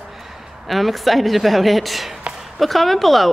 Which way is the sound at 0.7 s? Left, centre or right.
Centre.